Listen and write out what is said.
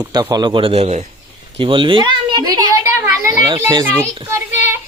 Follow করে দেবে। কি বলবি? ভিডিওটা ভালো লাগলে ফেসবুক লাইক করবে।